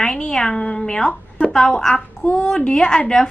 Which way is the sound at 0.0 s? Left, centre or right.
Centre.